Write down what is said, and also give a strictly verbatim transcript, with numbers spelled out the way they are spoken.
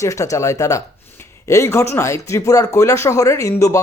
চেষ্টা চালায় তারা। এই ঘটনায় ত্রিপুরার কৈলাসহরের ইন্দো।